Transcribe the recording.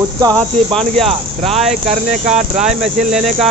उसका हाथी बन गया। ड्राई करने का, ड्राई मशीन लेने का।